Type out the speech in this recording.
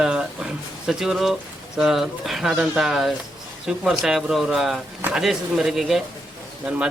ಸಚಿವರು ಆದಂಥ ಶಿವಕುಮಾರ್ ಸಾಹೇಬ್ರವರ ಆದೇಶದ ಮೇರೆಗೆ ನನ್ನ.